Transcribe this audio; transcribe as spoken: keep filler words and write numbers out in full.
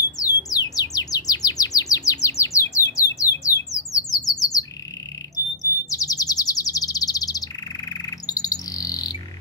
(no speech)